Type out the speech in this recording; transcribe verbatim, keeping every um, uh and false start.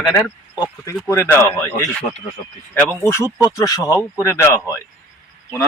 বাগানের পক্ষ থেকে করে দেওয়া হয় এই ওষুধপত্র সবকিছু। এবং ওষুধপত্র সহ করে দেওয়া হয়। ওনারা।